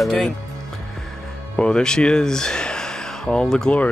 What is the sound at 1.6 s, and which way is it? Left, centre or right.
Speech, centre.